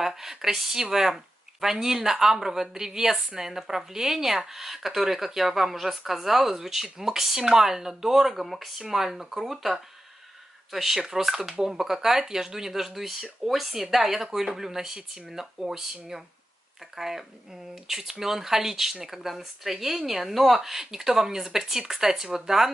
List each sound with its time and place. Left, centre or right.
0.0 s speech: centre